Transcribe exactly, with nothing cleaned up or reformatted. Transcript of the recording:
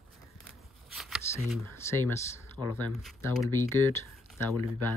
Same, same as all of them. That will be good, that will be bad.